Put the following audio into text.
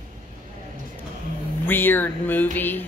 Weird movie.